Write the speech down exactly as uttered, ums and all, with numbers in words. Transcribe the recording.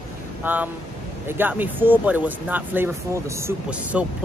Um, it got me full, but it was not flavorful. The soup was so